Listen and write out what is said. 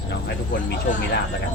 เนาะให้ทุกคนมีโชคมีลาภแล้วกัน